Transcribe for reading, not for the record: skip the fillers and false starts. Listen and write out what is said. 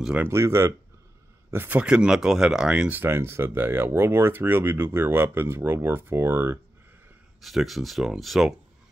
And I believe that the fucking knucklehead Einstein said that. Yeah, World War III will be nuclear weapons. World War IV, sticks and stones. So